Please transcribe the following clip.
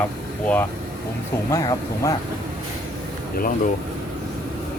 ครับบัวมุมสูงมากครับสูงมาก เดี๋ยวลองดู